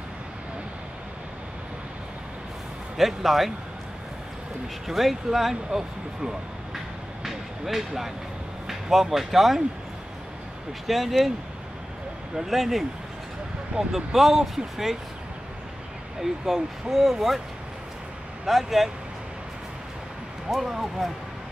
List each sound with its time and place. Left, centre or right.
3.0 s speech: centre
4.8 s speech: centre
7.2 s a sound: centre
8.8 s speech: centre
10.9 s speech: centre
12.4 s speech: centre
16.2 s speech: centre
18.4 s speech: centre
20.5 s speech: centre